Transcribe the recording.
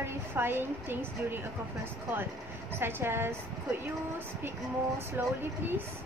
Clarifying things during a conference call, such as, could you speak more slowly please?